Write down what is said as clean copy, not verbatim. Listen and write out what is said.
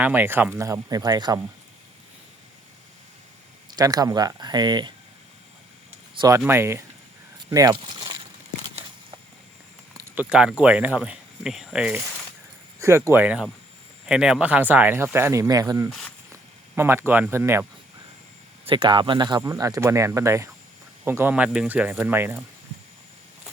ไม้ค้ำนะครับไม้ไผ่ค้ำ การค้ำก็ให้ สอดไม้ แนบ การกล้วยนะครับ นี่ไอ้ เครือกล้วยนะครับ ให้แนบมาข้างซ้ายนะครับ แต่อันนี้แม่เพิ่น มามัดก่อนเพิ่นแนบ ใส่กาบมันนะครับ มันอาจจะบ่แน่นปานใด ผมก็มามัดดึงเสือกให้เพิ่นใหม่นะครับ